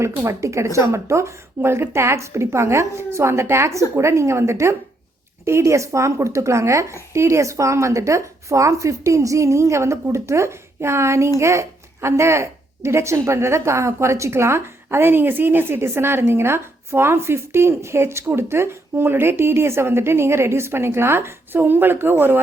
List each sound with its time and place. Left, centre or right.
0.3 s a woman's voice: right